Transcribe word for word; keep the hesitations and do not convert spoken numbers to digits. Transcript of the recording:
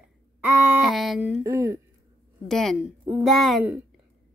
A N. Den. Den.